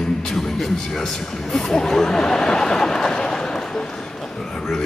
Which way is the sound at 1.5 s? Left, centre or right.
Centre.